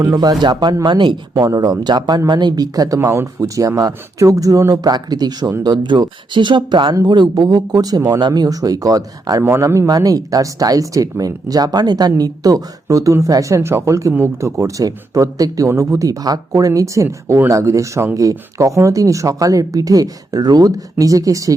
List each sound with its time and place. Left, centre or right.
0.0 s speech: right
0.9 s speech: right
1.3 s speech: right
3.0 s speech: right
5.6 s speech: right
7.4 s speech: right
9.4 s speech: right